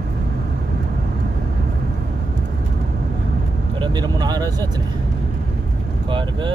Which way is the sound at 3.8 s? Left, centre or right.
Centre.